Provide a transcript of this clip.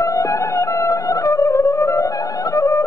(no speech)